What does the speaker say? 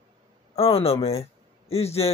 I don't know, man. It's just.